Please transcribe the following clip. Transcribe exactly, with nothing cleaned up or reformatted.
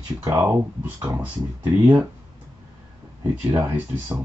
Vertical, buscar uma simetria, retirar a restrição.